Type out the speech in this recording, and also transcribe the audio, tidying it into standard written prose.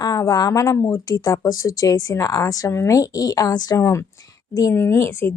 ఆ వామనమూర్తి తపస్సు చేసిన ఆశ్రమమే ఈ ఆశ్రమం. దీనిని.